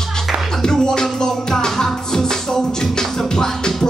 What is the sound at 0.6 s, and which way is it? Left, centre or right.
Music, left.